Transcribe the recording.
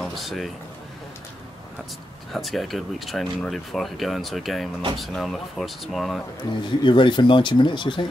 Obviously, had to get a good week's training really before I could go into a game, and obviously now I'm looking forward to tomorrow night. You're ready for 90 minutes, you think?